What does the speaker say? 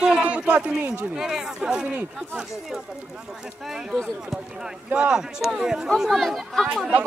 Toți după toate mingile. Au venit. Da. Acum.